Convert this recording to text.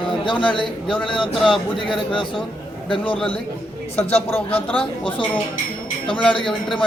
ದೇವನಹಳ್ಳಿ, ದೇವನಹಳ್ಳಿ ನಂತರ ಬೂದಿಗೆರೆ ಕ್ರಾಸು ಬೆಂಗಳೂರಿನಲ್ಲಿ, ಸರ್ಜಾಪುರ ಮುಖಾಂತರ ಹೊಸೂರು ತಮಿಳುನಾಡಿಗೆ ಎಂಟ್ರಿ.